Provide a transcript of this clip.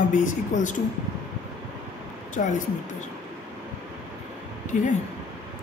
20 equals to 40 metre, ठीक है।